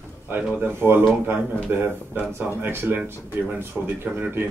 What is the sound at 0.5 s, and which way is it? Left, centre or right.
Speech, right.